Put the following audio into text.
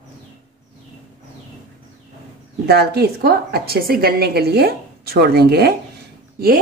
डाल के इसको अच्छे से गलने के लिए छोड़ देंगे। ये।